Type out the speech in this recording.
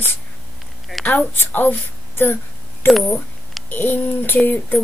Out of the door into the